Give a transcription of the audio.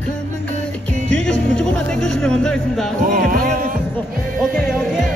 뒤에 계신 분들 조금만 당겨주시면 감사하겠습니다. 통행에 방해가 있어서. 오케이, 오케이.